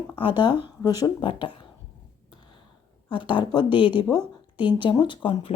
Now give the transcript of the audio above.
আদা রসুন বাটা, আর তারপর দিয়ে দেব 3 চামচ কর্নফ্লাওয়ার।